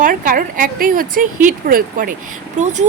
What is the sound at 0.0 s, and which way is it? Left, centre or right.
A woman's voice, right.